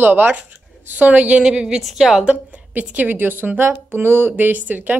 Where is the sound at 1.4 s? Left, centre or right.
Centre.